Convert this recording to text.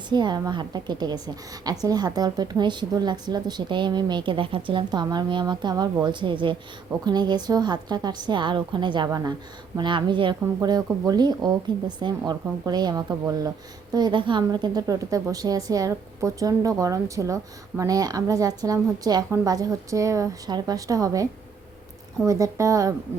আর আমার হাতটা কেটে গেছে। অ্যাকচুয়ালি হাতে অল্প একটুখানি সিঁদুর লাগছিলো, তো সেটাই আমি মেয়েকে দেখাচ্ছিলাম। তো আমার মেয়ে আমাকে আবার বলছে যে ওখানে গেছো হাতটা কাটছে, আর ওখানে যাবা না। মানে আমি যেরকম করে ওকে বলি, ও কিন্তু সেম ওরকম করেই আমাকে বললো। তো এই দেখো আমরা কিন্তু টোটোতে বসে আছি, আর প্রচণ্ড গরম ছিল। মানে আমরা যাচ্ছিলাম হচ্ছে, এখন বাজে হচ্ছে 5:30 হবে। ওয়েদারটা।